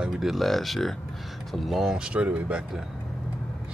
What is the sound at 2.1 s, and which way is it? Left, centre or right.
Speech, centre.